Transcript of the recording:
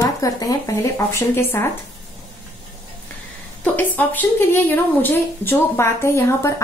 बात करते हैं पहले ऑप्शन के साथ। तो इस ऑप्शन के लिए मुझे जो बातें यहाँ पर